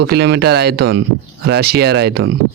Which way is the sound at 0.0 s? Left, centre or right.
Right.